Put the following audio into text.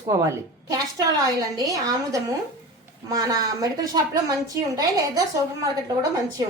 కోవాలి. Castrol oil అండి, ఆముదము. మన మెడికల్ షాప్లో మంచి ఉంటాయి, లేదా సూపర్ మార్కెట్లో కూడా మంచి.